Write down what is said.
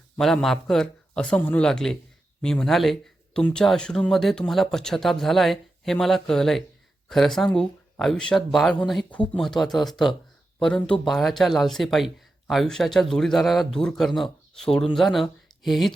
मला माफ कर असं म्हणू लागले. मी म्हणाले, तुमच्या अश्रूंमध्ये तुम्हाला पश्चाताप झालाय हे मला कळलंय. खरं सांगू, आयुष्यात बाळ होणंही खूप महत्त्वाचं असतं, परंतु बाळाच्या लालसेपायी आयुष्याच्या जोडीदाराला दूर करणं, सोडून जाणं हेही.